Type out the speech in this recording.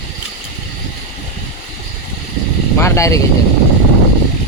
मार डायरेक्ट ह्याच्यात.